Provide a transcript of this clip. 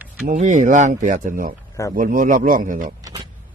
มันมีล่างแปดสนอก ครับ บนบ่รับรองสนอก